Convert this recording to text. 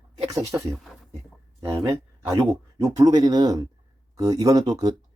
깨끗하게 씻었어요. 예. 그 다음에 요 블루베리는 이거는 또.